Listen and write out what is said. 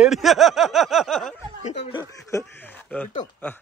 വിട്ടോ.